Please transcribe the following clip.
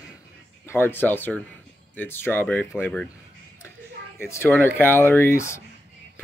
Hard seltzer. It's strawberry flavored. It's 200 calories.